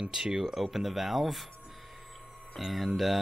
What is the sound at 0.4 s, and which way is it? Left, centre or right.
Speech, centre.